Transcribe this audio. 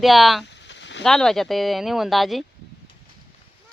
उद्या घालवायच्या ते नेऊन दाजी.